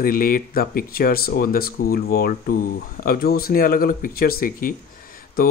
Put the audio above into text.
Relate the pictures on the school wall to. अब जो उसने अलग अलग पिक्चर्स देखी तो।